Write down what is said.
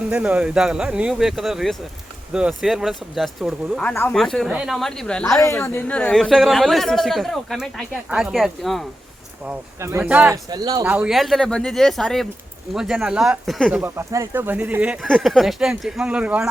ಇದಾಗಲ್ಲ. ನೀವು ಬೇಕಾದ್ರೆ ರೇಸ್ ಇದು ಶೇರ್ ಮಾಡೋದು ಸ್ವಲ್ಪ ಜಾಸ್ತಿ ಹೊಡ್ಬೋದು. ನಾವು ಮಾಡ್ತೀವಿ. ನಾವು ಮಾಡ್ತೀವಿ ಬ್ರೋ. ನಾವೇ ಒಂದು 200 ಇನ್ಸ್ಟಾಗ್ರಾಮಲ್ಲಿ ಸಿಕ್ಕ ಕಮೆಂಟ್ ಹಾಕಿ. ಹಾಕಿ ಹಾಕಿ. ಹ್ಞೂ. ನಾವು ಹೇಳ್ದಲ್ಲೇ ಬಂದಿದ್ದೀವಿ. ಸಾರಿ, ಮೂರ್ ಜನ ಅಲ್ಲ, ಸ್ವಲ್ಪ ಪರ್ಸನಲ್ ಇತ್ತು, ಬಂದಿದ್ದೀವಿ. ನೆಕ್ಸ್ಟ್ ಟೈಮ್ ಚಿಕ್ಕಮಂಗ್ಳೂರ್ಗೆ ಹೋಗೋಣ.